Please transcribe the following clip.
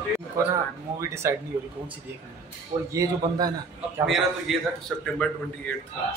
उनको ना movie decide नहीं हो रही कौन सी देखनी है। और ये जो बंदा है ना, क्या मेरा तो ये था सितंबर 28 का।